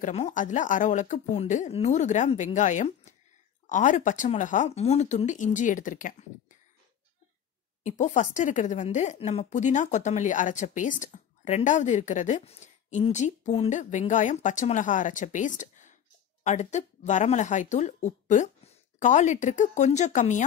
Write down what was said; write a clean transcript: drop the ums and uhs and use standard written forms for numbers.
இருக்கிறோமோ அதில் அரை உலக்கு பூண்டு, 100 கிராம் வெங்காயம், 6 பச்சை மிளகா, 3 துண்டு இஞ்சி எடுத்திருக்கேன். இப்போது ஃபஸ்ட்டு இருக்கிறது வந்து நம்ம புதினா கொத்தமல்லி அரைச்ச பேஸ்ட். ரெண்டாவது இருக்கிறது இஞ்சி பூண்டு வெங்காயம் பச்சை மிளகா அரைச்ச பேஸ்ட். அடுத்து வரமிளகாய் தூள், உப்பு, 1/4 லிட்டருக்கு கொஞ்சம் கம்மியாக.